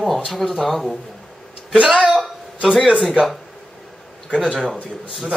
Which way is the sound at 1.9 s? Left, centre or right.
Centre.